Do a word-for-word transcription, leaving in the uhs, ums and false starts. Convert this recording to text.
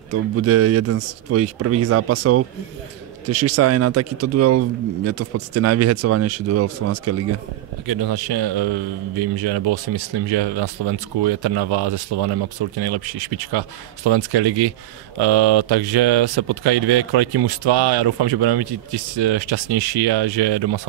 To bude jeden z tvojich prvých zápasov. Tešíš sa aj na takýto duel? Je to v podstate najvyhecovanejší duel v slovenskej lige. Tak jednoznačně vím, že nebo si myslím, že na Slovensku je Trnava se Slovanem absolutně nejlepší špička slovenské ligy. Takže se potkají dvě kvalitní mužstva a já doufám, že budeme mít ti šťastnější a že doma.